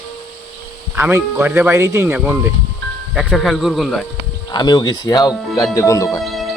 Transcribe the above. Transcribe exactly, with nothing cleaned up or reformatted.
আমি ঘর দিয়ে বাইরেইতেই না গন্ধে, একটা খেয়াল গুড় গন্ধ হয়। আমিও গেছি, হ্যাঁ, গাছ দিয়ে গন্ধ পাই।